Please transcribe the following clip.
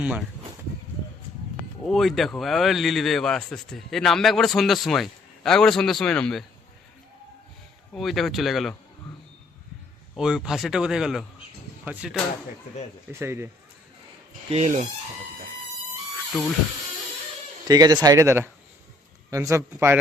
মার। ওই দেখো, এবার লিলিবে এবার আস্তে আস্তে। এ নামবে একবারে সন্ধ্যার সময়, একবারে সন্ধ্যার সময় নামবে। ওই দেখো চলে গেল। ওই ফাঁসিটা কোথায় গেল? ফাঁসিটা এই সাইডে। কে এলো? টুবলু। ঠিক আছে, সাইডে দাঁড়া। এখন সব পায়রা।